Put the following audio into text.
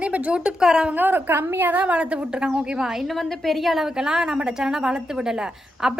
இப்போ யூடியூப்காரவங்க ஒரு கம்மியாக தான் வளர்த்து விட்டுருக்காங்க, ஓகேவா? இன்னும் வந்து பெரிய அளவுக்கெல்லாம் நம்மளோட சேனலை வளர்த்து விடலை. அப்படி.